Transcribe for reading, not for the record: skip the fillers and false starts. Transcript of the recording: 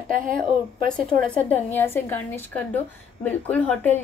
है और ऊपर से थोड़ा सा धनिया से गार्निश कर दो, बिल्कुल होटल।